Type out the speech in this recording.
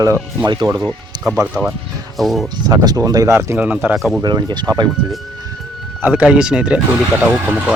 ಮೊಳಕೆ ಹೊಡೆದು ಕಬ್ಬಾಗ್ತವೆ. ಅವು ಸಾಕಷ್ಟು ಒಂದು 5-6 ತಿಂಗಳ ನಂತರ ಕಬ್ಬು ಬೆಳವಣಿಗೆ ಸ್ಟಾಪ್ ಆಗಿಬಿಡ್ತದೆ. ಅದಕ್ಕಾಗಿ ಸ್ನೇಹಿತರೆ, ಕೊಯ್ಲಿ ಕಟಾವು ಪ್ರಮುಖ.